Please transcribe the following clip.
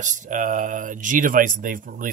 GDevice that they've released.